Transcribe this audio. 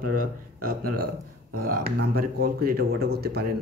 আপনারা নাম্বারে কল করে এটা অর্ডার করতে পারেন।